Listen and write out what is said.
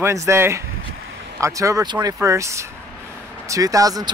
Wednesday, October 21st, 2020.